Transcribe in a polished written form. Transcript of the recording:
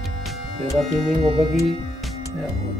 පෙර පිනෙන් ඔබගේ.